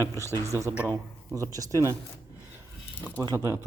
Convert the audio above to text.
Як прийшли, їздив, забрав запчастини. Так виглядає.